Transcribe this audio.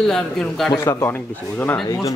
মশলা তো অনেক বেশি, বুঝো না, এই জন্য।